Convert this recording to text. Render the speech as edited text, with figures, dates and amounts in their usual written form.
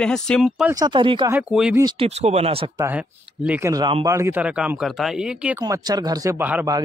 हैं। सिंपल सा तरीका है, कोई भी इस टिप्स को बना सकता है, लेकिन रामबाण की तरह काम करता है। एक एक मच्छर घर से बाहर भाग।